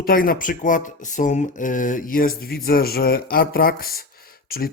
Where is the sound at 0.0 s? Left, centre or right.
Left.